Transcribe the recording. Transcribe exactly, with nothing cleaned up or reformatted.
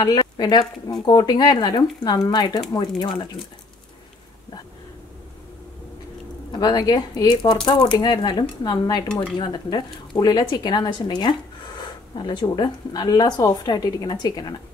നല്ല പിന്നെ കോട്ടിങ് ആയിരുന്നാലും നന്നായിട്ട് മൊരിഞ്ഞ് വന്നിട്ടുണ്ട്. അപ്പോൾ നോക്കിയേ, ഈ പുറത്തെ കോട്ടിങ് ആയിരുന്നാലും നന്നായിട്ട് മൊരിഞ്ഞ് വന്നിട്ടുണ്ട്. ഉള്ളിലെ ചിക്കനാന്ന് വെച്ചിട്ടുണ്ടെങ്കിൽ നല്ല ചൂട്, നല്ല സോഫ്റ്റായിട്ടിരിക്കുന്ന ചിക്കനാണ്.